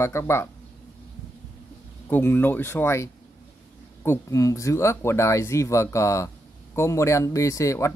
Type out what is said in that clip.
Và các bạn cùng nội soi cục giữa của đài JVC có model BC.